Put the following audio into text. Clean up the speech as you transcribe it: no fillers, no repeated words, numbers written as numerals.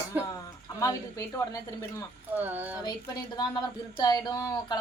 அம்மா வீட்டுக்கு போயிட்டு உடனே திரும்பிடணுமா. வெயிட் பண்ணிட்டு தான் இருந்தா இருட்டாயிடும்.